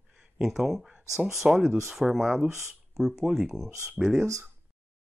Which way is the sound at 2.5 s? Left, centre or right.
Right.